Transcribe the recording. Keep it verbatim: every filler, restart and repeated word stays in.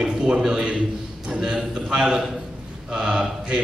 four million dollars, and then the pilot uh, payment.